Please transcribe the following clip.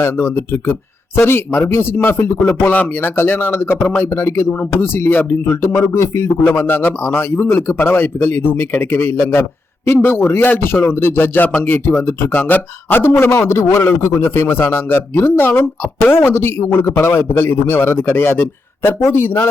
இருந்து வந்துட்டு இருக்கு. சரி, மறுபடியும் சினிமா ஃபீல்டுக்குள்ள போலாம், ஏன்னா கல்யாணம் ஆனதுக்கு அப்புறமா இப்ப நடிக்கிறது ஒன்றும் புதுசு இல்லையே அப்படின்னு சொல்லிட்டு மறுபடியும் ஃபீல்டுக்குள்ள வந்தாங்க. ஆனா இவங்களுக்கு பட வாய்ப்புகள் எதுவுமே கிடைக்கவே இல்லைங்க. பின்பு ஒரு ரியாலிட்டி ஷோல வந்துட்டு ஜட்ஜா பங்கேற்றி வந்துட்டு இருக்காங்க. அது மூலமா வந்துட்டு ஓரளவுக்கு கொஞ்சம் ஃபேமஸ் ஆனாங்க. இருந்தாலும் அப்பவும் வந்துட்டு இவங்களுக்கு பட வாய்ப்புகள் எதுவுமே வர்றது கிடையாது. தற்போது இதனால.